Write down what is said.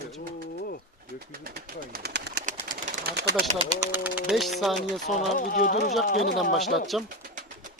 Oo, gökyüzü kuş kaynıyor. Arkadaşlar, 5 saniye sonra video duracak, yeniden başlatacağım.